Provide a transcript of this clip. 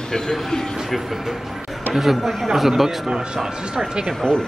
There's a bookstore. Just start taking photos.